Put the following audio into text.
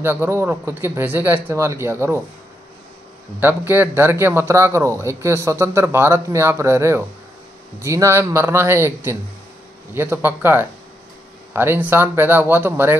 करो और खुद के भेजे का इस्तेमाल किया करो। दब के डर के मत रहा करो। एक स्वतंत्र भारत में आप रह रहे हो, जीना है मरना है एक दिन, ये तो पक्का है। हर इंसान पैदा हुआ तो मरेगा।